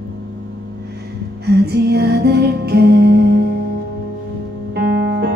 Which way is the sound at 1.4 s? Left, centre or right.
Right.